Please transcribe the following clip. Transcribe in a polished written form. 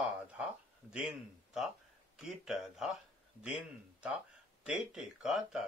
dha din ta kita dha din ta te te ka ta.